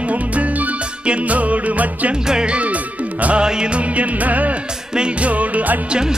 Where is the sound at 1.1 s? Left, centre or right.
Right.